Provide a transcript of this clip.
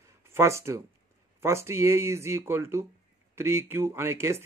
First A is equal to 3q అనే case.